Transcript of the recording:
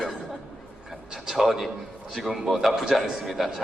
천천히 지금 뭐 나쁘지 않습니다.